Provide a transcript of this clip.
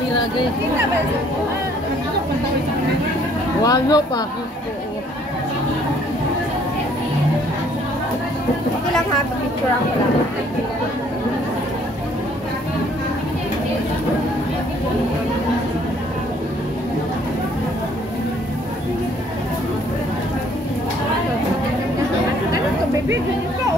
Guys. Walo pa. Okay lang ha, picture ako lang. Ano to, baby?